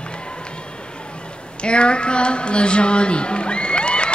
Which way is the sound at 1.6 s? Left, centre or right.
Left.